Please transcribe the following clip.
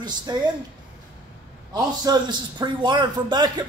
Stand. Also, this is pre-wired for backup.